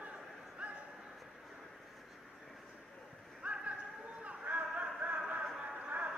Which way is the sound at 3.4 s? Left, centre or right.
Right.